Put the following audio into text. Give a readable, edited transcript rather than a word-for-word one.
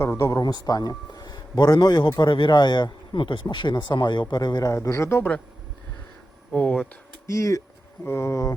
В доброму стані. Бо Рено його перевіряє, ну, тобто машина сама його перевіряє дуже добре. От. І